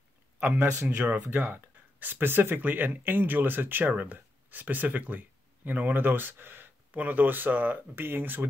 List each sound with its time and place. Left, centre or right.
0.4 s speech: right